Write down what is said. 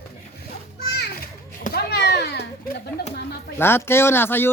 Lahat kayo nasa.